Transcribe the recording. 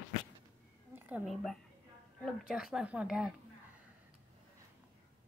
Look at me, bro. I look just like my dad.